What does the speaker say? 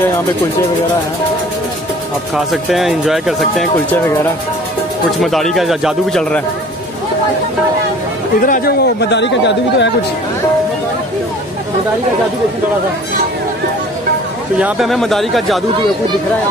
यहाँ पे कुलचे वगैरह हैं, आप खा सकते हैं, एंजॉय कर सकते हैं कुलचे वगैरह। कुछ मदारी का जादू भी चल रहा है। इधर आ जाओ, वो मदारी का जादू भी तो है कुछ। मदारी का जादू देखिए थोड़ा सा। तो यहाँ पे हमें मदारी का जादू कुछ दिख रहा है।